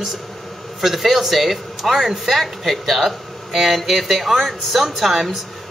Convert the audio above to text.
For the failsafe are in fact picked up, and if they aren't, sometimes